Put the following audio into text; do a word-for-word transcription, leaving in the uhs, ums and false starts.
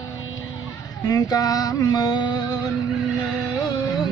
Cảm ơn.